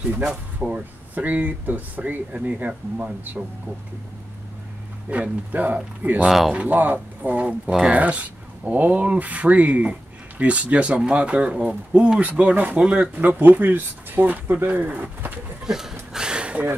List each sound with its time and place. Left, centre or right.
0.2 s speech: centre
5.1 s speech: right
6.2 s speech: centre
6.5 s speech: right
7.6 s speech: centre
8.0 s speech: right
13.1 s speech: right
15.6 s a sound: centre